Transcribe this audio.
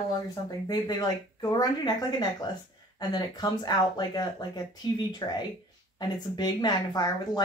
Or something. They like go around your neck like a necklace, and then it comes out like a TV tray, and it's a big magnifier with